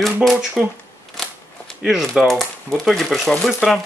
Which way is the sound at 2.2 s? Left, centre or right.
Centre.